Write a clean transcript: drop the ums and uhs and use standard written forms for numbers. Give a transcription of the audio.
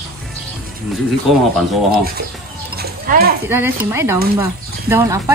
Siko mau panso ho. Sida ada simai daun bah. Daun apa?